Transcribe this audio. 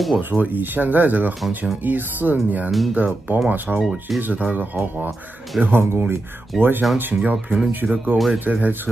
如果说以现在这个行情，14年的宝马 X5，即使它是豪华，6万公里，我想请教评论区的各位，这台车。